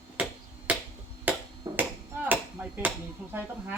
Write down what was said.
ไม้เป๊กนี่สงสัยต้องหา